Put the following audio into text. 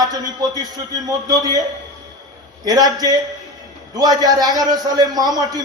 নির্বাচনী প্রতিশ্রুতির মধ্য দিয়ে এ রাজ্যে 2011 সালে মামাটি।